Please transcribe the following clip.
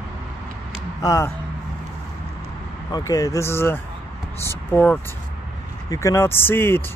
Okay, this is a support. You cannot see it.